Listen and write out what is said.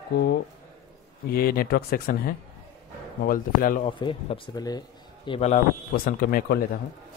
को ये network section है, मोबाइल तो फिलहाल ऑफ है। सबसे पहले ये वाला पोर्शन को मैं खोल लेता हूँ।